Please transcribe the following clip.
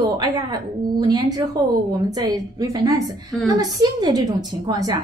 哎呀，5年之后我们再 refinance。那么现在这种情况下。